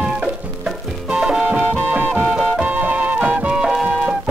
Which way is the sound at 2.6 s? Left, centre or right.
Right.